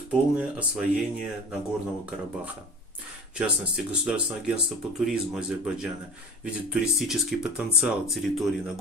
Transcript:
Полное освоение Нагорного Карабаха. В частности, Государственное агентство по туризму Азербайджана видит туристический потенциал территории.